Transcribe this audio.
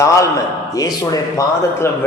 தாழ்மை, இயேசுடைய பாதத்துல.